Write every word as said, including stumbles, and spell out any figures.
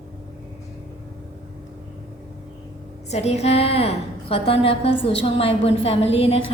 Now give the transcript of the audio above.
สวัสดีค่ะ ขอต้อนรับเข้าสู่ช่อง My บุญ Family นะคะ